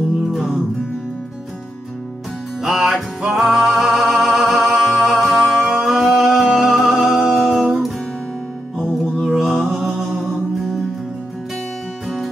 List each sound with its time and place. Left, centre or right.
0.3 s music: centre
2.6 s music: centre
9.0 s mantra: centre
10.1 s music: centre